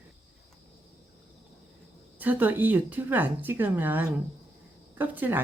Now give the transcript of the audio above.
저도 이 유튜브 안 찍으면 껍질 안